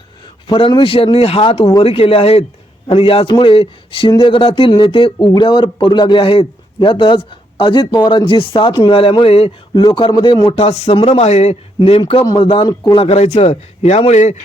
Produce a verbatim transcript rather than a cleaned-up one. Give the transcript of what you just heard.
फडणवीस यांनी हात वरी केले आहेत आणि याचमुळे शिंदे गटातील नेते उघड्यावर पडू लागले आहेत. यातच अजित पवारांची साथ मिळाल्यामुळे लोकांमध्ये मोठा संभ्रम आहे, नेमकं मतदान कोणा करायचं? यामुळे.